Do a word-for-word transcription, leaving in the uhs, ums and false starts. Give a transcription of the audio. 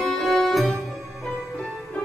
(no speech)